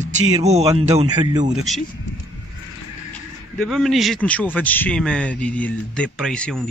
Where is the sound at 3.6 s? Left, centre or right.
Centre.